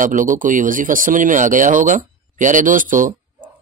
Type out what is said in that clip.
आप लोगों को ये वजीफ़ा समझ में आ गया होगा। प्यारे दोस्तों,